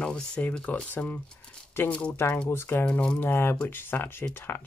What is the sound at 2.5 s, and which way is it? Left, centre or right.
Speech, left.